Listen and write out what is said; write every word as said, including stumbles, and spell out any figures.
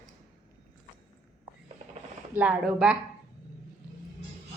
लाडोबा.